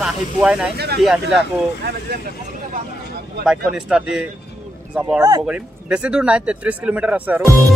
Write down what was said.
আহি পোৱাই নাই, সি আহিলে আকৌ বাইকখন ষ্টাৰ্ট দি যাব আৰম্ভ কৰিম। বেছি দূৰ নাই, 33 কিলোমিটাৰ আছে আৰু।